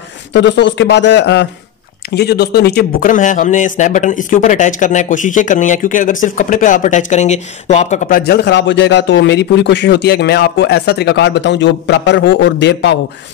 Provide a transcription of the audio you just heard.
तो दोस्तों उसके बाद ये जो दोस्तों नीचे बुकरम है, हमने स्नैप बटन इसके ऊपर अटैच करना है, कोशिश ये करनी है, क्योंकि अगर सिर्फ कपड़े पे आप अटैच करेंगे तो आपका कपड़ा जल्द खराब हो जाएगा। तो मेरी पूरी कोशिश होती है कि मैं आपको ऐसा तरीकाकार बताऊं जो प्रॉपर हो और देर पा हो।